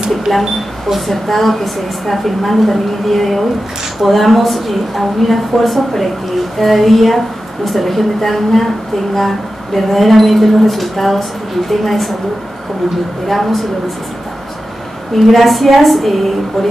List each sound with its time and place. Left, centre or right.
0.3 s a woman's voice: centre
9.8 s a woman's voice: centre
13.3 s a woman's voice: centre
15.1 s a woman's voice: centre